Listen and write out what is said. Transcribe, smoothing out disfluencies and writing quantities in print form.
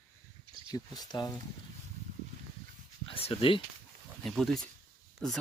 Такі поставив. А сюди вони будуть.